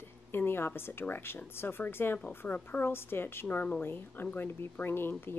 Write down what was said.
in the opposite direction. So for example, for a purl stitch, normally I'm going to be bringing the